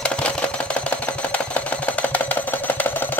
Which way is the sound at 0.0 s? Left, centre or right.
Centre.